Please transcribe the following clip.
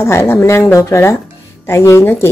Có thể là mình ăn được rồi đó. Tại vì nó chỉ.